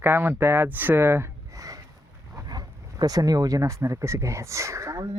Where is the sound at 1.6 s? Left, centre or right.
Right.